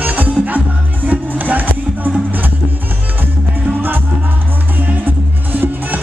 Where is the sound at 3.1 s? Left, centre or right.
Right.